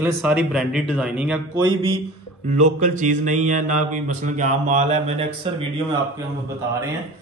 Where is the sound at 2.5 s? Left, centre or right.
Right.